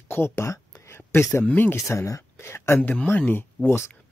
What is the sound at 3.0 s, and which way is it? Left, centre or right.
Speech, left.